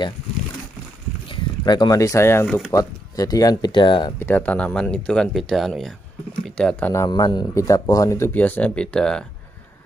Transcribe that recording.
Ya. Rekomendasi saya untuk pot. Jadi kan beda tanaman itu kan beda anu ya. Beda tanaman, beda pohon itu biasanya beda.